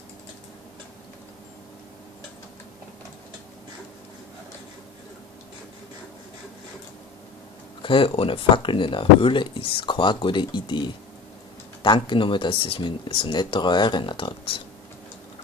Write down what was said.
Okay, ohne Fackeln in der Höhle ist keine gute Idee. Danke nochmal, dass ihr mich so nett daran erinnert habt.